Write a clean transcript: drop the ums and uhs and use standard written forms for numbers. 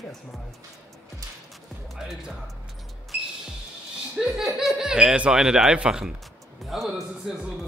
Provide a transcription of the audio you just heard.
Erstmal. Oh, Alter. Hä, ist auch einer der einfachen. Ja, aber das ist ja so.